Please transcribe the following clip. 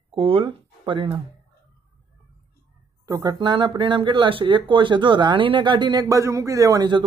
કુલ પરિણામ. તો ઘટનાના પરિણામ કેટલા છે? એકો છે. જો રાણીને કાઢીને એક બાજુ મૂકી દેવાની છે. તો